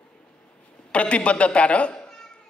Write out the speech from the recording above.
प्रतिबद्धता र।